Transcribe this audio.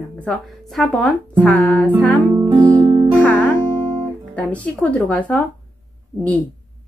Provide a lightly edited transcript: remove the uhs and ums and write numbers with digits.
그래서 4번 4, 3, 2, 파. 그 다음에 C 코드로 가서 미.